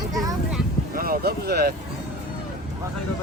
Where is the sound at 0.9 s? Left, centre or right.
Right.